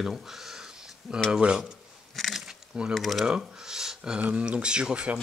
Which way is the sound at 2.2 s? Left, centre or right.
Centre.